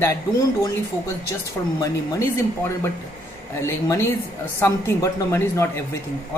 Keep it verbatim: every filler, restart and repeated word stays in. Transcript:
That don't only focus just for money. Money is important, but uh, like money is uh, something, but no, money is not everything.